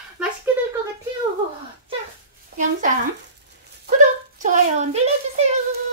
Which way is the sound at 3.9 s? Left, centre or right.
Right.